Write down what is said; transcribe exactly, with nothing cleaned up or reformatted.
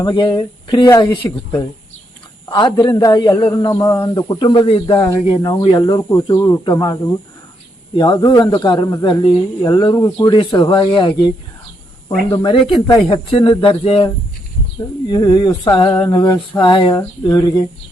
ನಮಗೆ ಫ್ರೀಯಾಗಿ ಸಿಗುತ್ತವೆ. ಆದ್ದರಿಂದ ಎಲ್ಲರೂ ನಮ್ಮ ಒಂದು ಕುಟುಂಬದ ಇದ್ದ ಹಾಗೆ ನಾವು ಎಲ್ಲರೂ ಕೂತು ಊಟ ಮಾಡು, ಯಾವುದೋ ಒಂದು ಕಾರ್ಯಕ್ರಮದಲ್ಲಿ ಎಲ್ಲರೂ ಕೂಡಿ ಸಹಭಾಗಿಯಾಗಿ ಒಂದು ಮನೆಗಿಂತ ಹೆಚ್ಚಿನ ದರ್ಜೆಯ ಸಹಾಯ ಸಹಾಯ ಇವರಿಗೆ.